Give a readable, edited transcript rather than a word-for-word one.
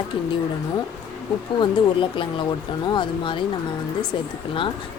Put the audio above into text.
கிண்டி விடணும். உப்பு வந்து உருளைக்கிழங்குல ஒட்டணும். அது மாதிரி நம்ம வந்து சேர்த்துக்கலாம்.